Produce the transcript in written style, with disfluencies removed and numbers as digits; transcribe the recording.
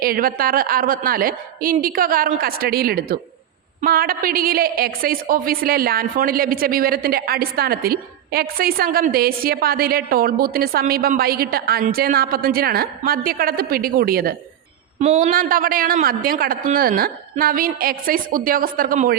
7664 indigo കാറും കസ്റ്റഡിയിലെടുത്തു. മാടപ്പീടികയിലെ excise ഓഫീസിലെ ലാൻഡ് ഫോണിൽ ലഭിച്ച വിവരത്തിന്റെ അടിസ്ഥാനത്തിൽ എക്സൈസ് സംഘം ദേശീയപാതയിലെ ടോൾ ബൂത്തിന് സമീപം വൈകിട്ട് 5:45-നാണ് മദ്യക്കടത്ത് പിടികൂടിയത്. മൂന്നാം തവണയാണ് മദ്യം കടത്തുന്നതെന്ന് നവീൻ എക്സൈസ് ഉദ്യോഗസ്ഥർക്ക് മൊഴി.